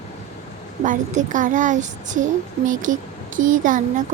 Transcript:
বাড়িতে কারা আসছে, মেয়েকে কী রান্না।